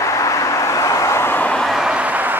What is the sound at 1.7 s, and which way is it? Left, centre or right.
Vehicle, centre.